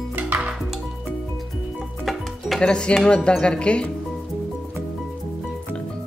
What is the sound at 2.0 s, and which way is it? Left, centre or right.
Music, centre.